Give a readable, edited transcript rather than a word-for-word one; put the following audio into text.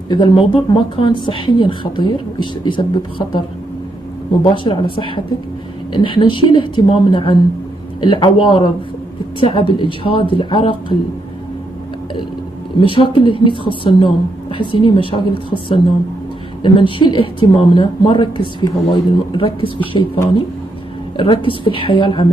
إذا الموضوع ما كان صحيا خطير يسبب خطر مباشر على صحتك، إن إحنا نشيل اهتمامنا عن العوارض، التعب، الإجهاد، العرق، المشاكل اللي هني تخص النوم. أحس هني مشاكل تخص النوم، لما نشيل اهتمامنا ما نركز فيها وايد، نركز في شيء ثاني، نركز في الحياة العملية.